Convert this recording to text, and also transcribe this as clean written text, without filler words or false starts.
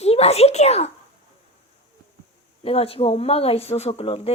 씨발 새끼야! 내가 지금 엄마가 있어서 그런데.